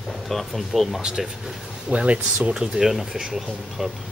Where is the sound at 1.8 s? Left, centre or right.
Right.